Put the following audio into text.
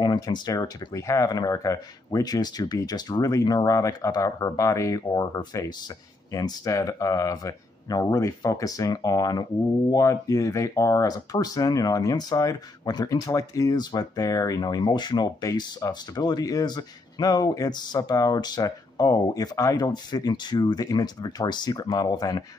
Woman can stereotypically have in America, which is to be just really neurotic about her body or her face, instead of, really focusing on what they are as a person, on the inside, what their intellect is, what their, emotional base of stability is. No, it's about, oh, if I don't fit into the image of the Victoria's Secret model, then